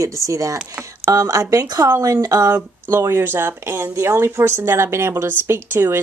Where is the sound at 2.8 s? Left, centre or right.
Right.